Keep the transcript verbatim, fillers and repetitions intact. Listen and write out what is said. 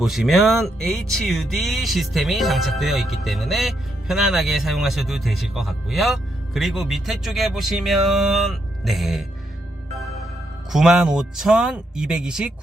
보시면 HUD 시스템이 장착되어 있기 때문에 편안하게 사용하셔도 되실 것 같고요. 그리고 밑에 쪽에 보시면 네, 구만 오천이백이십구.